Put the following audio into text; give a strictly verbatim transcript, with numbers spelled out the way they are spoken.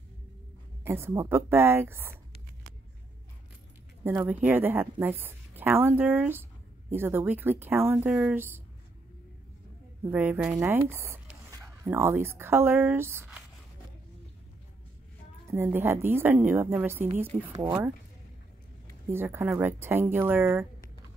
And some more book bags. Then over here they have nice calendars. These are the weekly calendars. Very, very nice. And all these colors. And then they have, these are new. I've never seen these before. These are kind of rectangular.